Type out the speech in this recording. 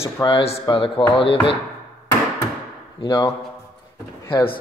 Surprised by the quality of it. You know, has